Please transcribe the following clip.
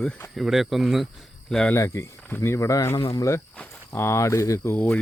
ഇവിടെയൊക്കെ ഒന്ന് ലെവലാക്കി. ഇനി ഇവിടെ വേണം നമ്മൾ ആട്, കോഴി.